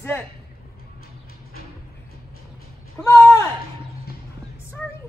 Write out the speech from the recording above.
Zip. Come on! Sorry.